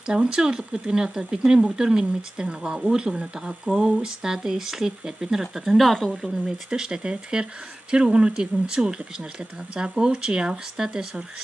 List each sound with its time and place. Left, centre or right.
0.0 s speech: centre
5.6 s speech: centre
6.4 s speech: right